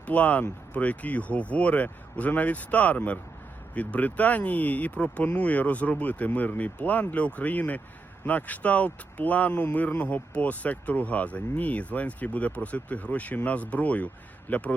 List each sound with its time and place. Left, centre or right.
0.0 s speech: left